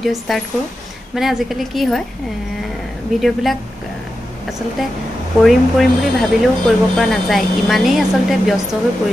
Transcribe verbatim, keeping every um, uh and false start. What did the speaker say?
ভিডিঅ' ষ্টাৰ্ট কৰোঁ। মানে আজিকালি কি হয়, ভিডিঅ'বিলাক আচলতে কৰিম কৰিম বুলি ভাবিলেও কৰিব পৰা নাযায়, ইমানেই আচলতে ব্যস্ত হৈ পৰিছোঁ।